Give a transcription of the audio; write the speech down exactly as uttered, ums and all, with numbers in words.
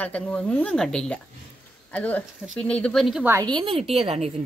സ്ഥലത്തെങ്ങും എങ്ങും കണ്ടില്ല. അത് പിന്നെ ഇതിപ്പോൾ എനിക്ക് വഴിയിൽ നിന്ന് കിട്ടിയതാണ് ഇതിന്റെ.